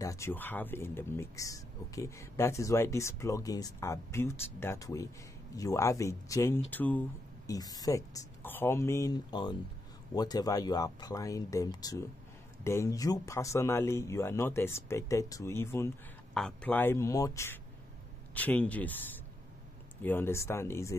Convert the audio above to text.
That you have in the mix. Okay, that is why these plugins are built that way. You have a gentle effect coming on whatever you are applying them to. Then you personally, you are not expected to even apply much changes. You understand? It's a